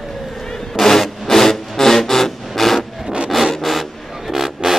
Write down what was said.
(no speech)